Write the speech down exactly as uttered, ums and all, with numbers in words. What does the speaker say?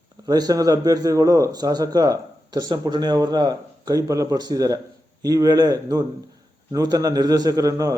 ರೈತ ಸಂಘದ ಅಭ್ಯರ್ಥಿಗಳು ಶಾಸಕ ದರ್ಶನ್ ಪುಟ್ಟಣ್ಣಯ್ಯ ಅವರ ಕೈ ಬಲಪಡಿಸಿದ್ದಾರೆ. ಈ ವೇಳೆ ನೂತನ ನಿರ್ದೇಶಕರನ್ನು.